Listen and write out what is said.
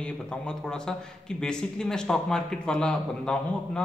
ये बताऊंगा थोड़ा सा कि बेसिकली मैं स्टॉक मार्केट वाला बंदा हूँ। अपना।